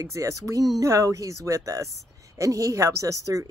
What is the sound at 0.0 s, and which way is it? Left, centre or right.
Speech, right.